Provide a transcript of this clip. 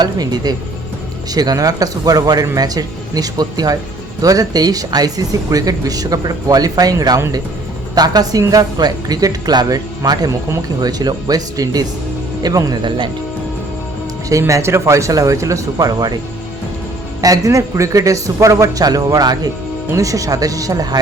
রাওয়ালপিন্ডিতে। সেখানেও একটা সুপার ওভারের ম্যাচের নিষ্পত্তি হয়। 2023 আইসিসি ক্রিকেট বিশ্বকাপের কোয়ালিফাইং রাউন্ডে তাকাসিঙ্গা ক্রিকেট ক্লাবের মাঠে মুখোমুখি হয়েছিল ওয়েস্ট ইন্ডিজ এবং নেদারল্যান্ড। সেই ম্যাচেরও ফয়সালা হয়েছিল সুপার ওভারে। একদিনের ক্রিকেটে সুপার ওভার চালু হওয়ার আগে 1987 সালে।